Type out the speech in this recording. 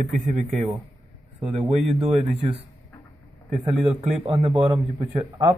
PCB cable. So the way you do it is just, there's a little clip on the bottom, you push it up.